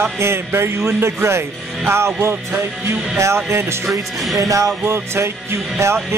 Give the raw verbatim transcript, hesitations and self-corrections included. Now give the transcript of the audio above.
And bury you in the grave. I will take you out in the streets, and I will take you out in